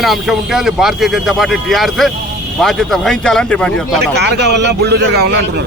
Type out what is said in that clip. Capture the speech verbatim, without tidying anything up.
అంశం ఉంటే అది భారతీయ జనతా పార్టీ టీఆర్ఎస్ బాధ్యత వహించాలని డిమాండ్ చేస్తున్నాం. కారు కావాలా, బుల్డోజర్ కావాలా అంటున్నారు.